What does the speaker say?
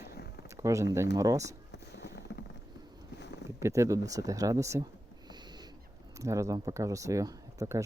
Кожен день мороз. Від 5 до 10 градусів. Зараз вам покажу свою, як то кажуть,